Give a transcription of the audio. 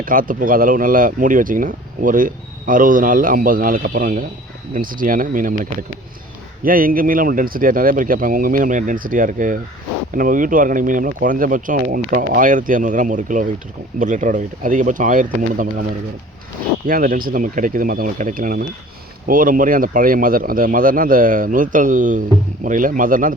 காற்று போகாத அளவு நல்லா மூடி வச்சிங்கன்னா ஒரு 60 நாள் 50 நாளுக்கு அப்புறம் அங்கே டென்சிட்டியான மீன் நம்மளுக்கு கிடைக்கும். ஏன் எங்கள் மீன் நம்ம டென்சிட்டியாக நிறைய பேர் கேட்பாங்க, உங்கள் மீன் நம்ம டென்சிட்டியாக இருக்குது. நம்ம வீட்டு ஆர்கானிக் மீன் நம்மளுக்கு குறைஞ்சபட்சம் 1200 கிராம் ஒரு கிலோ வெயிட் இருக்கும், ஒரு லிட்டரோட வெயிட். அதிகபட்சம் 1350 கிராம் வரைக்கும் வரும். ஏன் அந்த டென்சிட்டி நமக்கு கிடைக்குது, மற்றவங்களுக்கு கிடைக்கல? நம்ம ஒவ்வொரு முறையும் அந்த பழைய மதர், அந்த மதர்னால் அந்த நுறுத்தல் முறையில் மதர்னால் அந்த